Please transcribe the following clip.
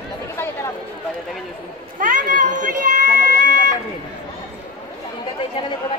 ¡Vamos, Julia! Entonces ya le.